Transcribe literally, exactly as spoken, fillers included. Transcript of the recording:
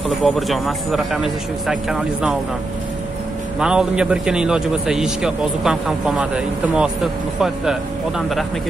Qilib, Boburjon, man sizni raqamingizni shu kanalingizdan oldim. Mani oldimga bir keling, iloji bo'lsa, yeyishga ozuqam ham qolmadi, iltimos deb nihoyatda odamni rahmi.